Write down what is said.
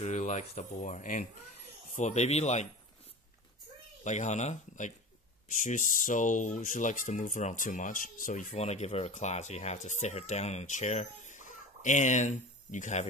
Really likes the board. And for a baby like Hannah, like she likes to move around too much. So if you want to give her a class, you have to sit her down in a chair, and you have